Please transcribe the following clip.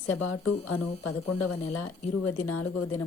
సెబాటు అను 11వ నెల 24వ దినము.